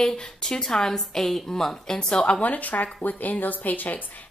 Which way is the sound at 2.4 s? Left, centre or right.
Left.